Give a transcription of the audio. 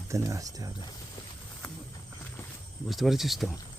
সাবধানে আসতে হবে, বুঝতে পেরেছিস তো?